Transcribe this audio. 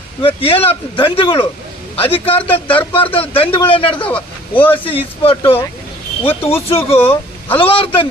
ಇವತ್ತು ಏನಾಗ್ತದೆ, ದಂಧೆಗಳು ಅಧಿಕಾರದಲ್ಲಿ ದರ್ಬಾರದಲ್ಲಿ ದಂಧೆಗಳೇ ನಡೆದವ. ಓಸಿ ಇಸ್ಪಟ್ಟು ಇವತ್ತು ಉಸುಗು ಹಲವಾರು ದಂಧೆ.